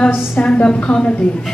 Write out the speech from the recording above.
Stand-up comedy.